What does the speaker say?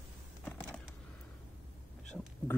Some